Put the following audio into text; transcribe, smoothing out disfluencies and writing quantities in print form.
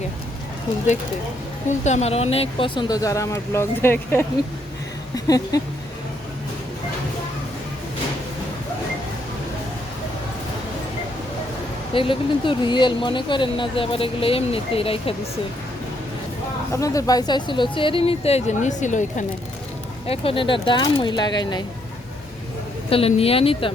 ফুল দেখতে। ফুল তো আমার অনেক পছন্দ, যারা আমার ব্লগ দেখেন। এগুলো কিন্তু রিয়েল, মনে করেন না যে আবার এগুলো এমনিতেই রাইখা দিছে। আপনাদের বাই চাইছিল চেরি নিতে, এই যে নিছিল এখানে, এখন এটার দাম ওই লাগাই নাই, তাহলে নিয়ে নিতাম।